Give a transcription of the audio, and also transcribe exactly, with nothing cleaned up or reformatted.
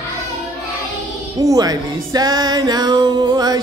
ولسانا.